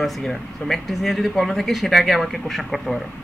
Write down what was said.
আছে কিনা। So matrix নিয়ে যদি প্রবলেম থাকে, সেটা আগে আমাকে কোশ্চেন করতে পারো।